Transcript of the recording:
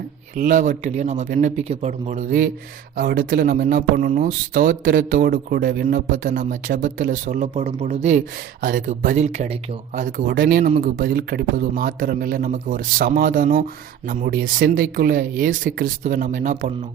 எல்லாவற்றிலையும் நம்ம விண்ணப்பிக்கப்படும் பொழுது அவரிடத்துல நம்ம என்ன பண்ணணும்? ஸ்தோத்திரத்தோடு கூட விண்ணப்பத்தை நம்ம ஜெபத்தில் சொல்லப்படும் பொழுது அதுக்கு பதில் கிடைக்கும். அதுக்கு உடனே நமக்கு பதில் கிடைப்பது மாத்திரமில்லை, நமக்கு ஒரு சமாதானம் நம்முடைய சிந்தைக்குள்ளே இயேசு கிறிஸ்துவை நம்ம என்ன பண்ணணும்?